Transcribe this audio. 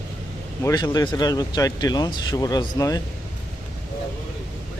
বরিশাল থেকে ছেড়ে আসবে 4টি লঞ্চ, শুভরাজ 9।